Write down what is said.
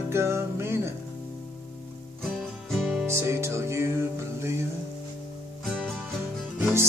I mean it. Say till you believe it. We'll